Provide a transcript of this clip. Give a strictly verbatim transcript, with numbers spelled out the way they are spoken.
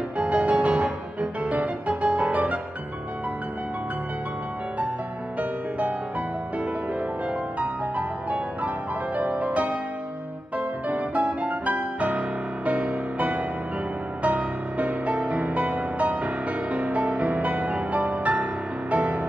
(no speech)